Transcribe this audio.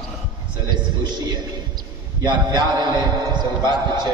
Să le sfâșie, iar fiarele sălbatice.